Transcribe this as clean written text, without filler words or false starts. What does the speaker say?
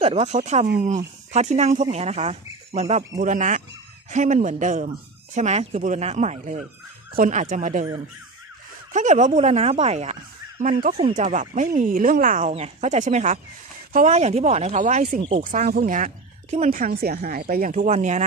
เกิดว่าเขาทำพระที่นั่งพวกนี้นะคะ เหมือนแบบบูรณะให้มันเหมือนเดิมใช่ไหมคือบูรณะใหม่เลย คนอาจจะมาเดิน ถ้าเกิดว่าบูรณะใหม่อ่ะ มันก็คงจะแบบไม่มีเรื่องราวไงเข้าใจใช่ไหมคะ เพราะว่าอย่างที่บอกนะคะว่าไอ้สิ่งปลูกสร้างพวกนี้ที่มันพังเสียหายไปอย่างทุกวันนี้นะ